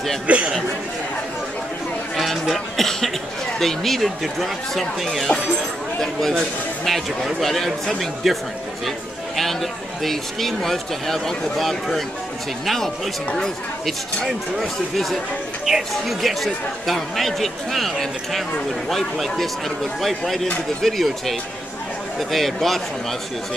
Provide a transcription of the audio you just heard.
Yeah, whatever. And they needed to drop something in that was magical, or something different, you see. And the scheme was to have Uncle Bob turn and say, now, boys and girls, it's time for us to visit, yes, you guessed it, the Magic Clown. And the camera would wipe like this, and it would wipe right into the videotape that they had bought from us, you see.